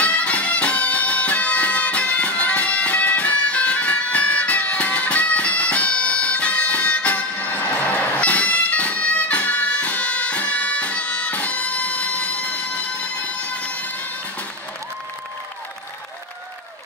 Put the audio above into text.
(no speech)